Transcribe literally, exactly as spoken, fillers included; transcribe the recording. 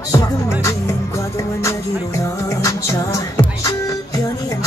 지금 우린 과도한 열기로 넘쳐 편히.